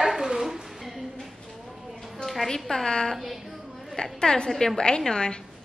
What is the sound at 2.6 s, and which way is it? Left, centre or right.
Speech, centre.